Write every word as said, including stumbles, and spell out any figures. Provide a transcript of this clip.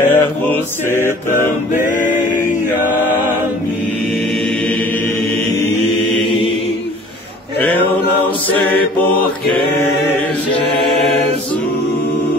Você também a mim. Eu não sei porquê, Jesus.